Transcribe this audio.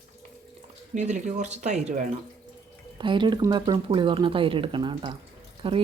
ഇനി ഇതിലേക്ക് കുറച്ച് തൈര് വേണം. തൈര് എടുക്കുമ്പോൾ എപ്പോഴും പുളി കുറഞ്ഞ തൈര് എടുക്കണം കേട്ടോ. കറി.